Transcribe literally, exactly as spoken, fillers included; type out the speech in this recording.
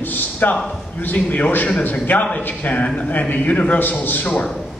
Stop using the ocean as a garbage can and a universal sewer.